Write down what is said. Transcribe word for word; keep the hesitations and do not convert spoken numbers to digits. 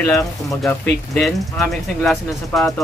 Lang, kumbaga fake din. Marami kasing klase ng sapatos.